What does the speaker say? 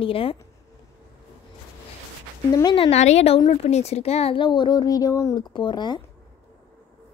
பண்ணிக்கிறேன். இந்த மாதிரி நான் நிறைய டவுன்லோட் பண்ணி வச்சுருக்கேன். அதெல்லாம் ஒரு ஒரு வீடியோவாக உங்களுக்கு போடுறேன்.